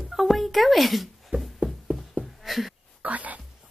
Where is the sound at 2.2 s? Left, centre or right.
Centre.